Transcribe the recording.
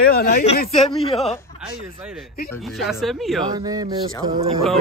Hell no, you didn't set me up. I didn't say that. You try to set me up. My name is Cody.